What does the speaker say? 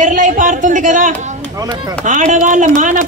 ఎర్లై పారుతుంది కదా. ఆడవాళ్ళ మాన.